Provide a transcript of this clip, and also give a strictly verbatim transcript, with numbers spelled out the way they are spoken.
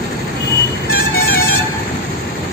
(no speech)